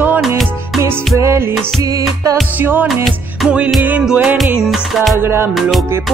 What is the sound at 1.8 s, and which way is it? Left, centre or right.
Music, right.